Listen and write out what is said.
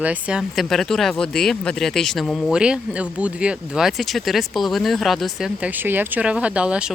Температура води в Адріатичному морі в Будві 24,5 градуси. Так що я вчора вгадала, що